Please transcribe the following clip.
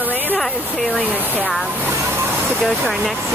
Elena is hailing a cab to go to our next